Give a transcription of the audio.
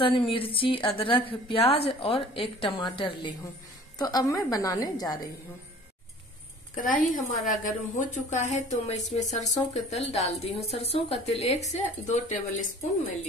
मिर्ची, अदरक, प्याज और एक टमाटर ली हूँ। तो अब मैं बनाने जा रही हूँ। कढ़ाई हमारा गर्म हो चुका है, तो मैं इसमें सरसों का तेल डाल दी हूँ। सरसों का तेल 1 से 2 टेबल स्पून मैं ली।